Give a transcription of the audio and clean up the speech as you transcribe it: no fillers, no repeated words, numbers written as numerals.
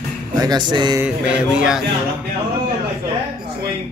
Like I said, man, we out here. Swing.